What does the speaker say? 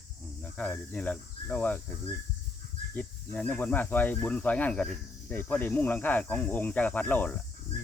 หลังคาก็นี่แหละเราว่าก็คือ จิตเนี่ยนึกคนมาซอยบุญซอยงานก็ได้พอได้มุ่งหลังคาขององค์จักรพรรดิเราล่ะ